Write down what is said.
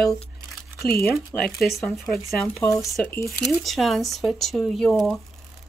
Clear, like this one, for example. So if you transfer to your